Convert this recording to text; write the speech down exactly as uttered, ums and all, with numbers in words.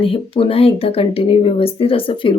आणि हे पुन्हा एकदा कंटिन्यू व्यवस्थित असं फिरवून.